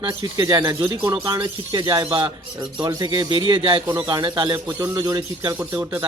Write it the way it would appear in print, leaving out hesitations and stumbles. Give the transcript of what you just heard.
ছিটকে যায় না। যদি কোনো কারণে ছিটকে যায় বা দল থেকে বেরিয়ে যায় কোনো কারণে, তাহলে প্রচণ্ড জোরে চিৎকার করতে করতে।